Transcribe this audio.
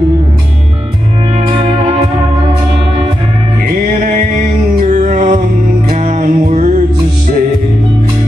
In anger, unkind words are said.